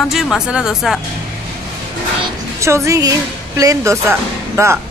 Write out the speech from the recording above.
དབྱངས་སྒྲོན་མ་ས་ལ་དོ་ས། མཆོག་འཛིན་གྱི་པི་ལེན་དོ་ས་ར།